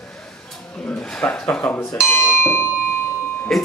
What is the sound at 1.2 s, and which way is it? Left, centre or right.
Speech, centre.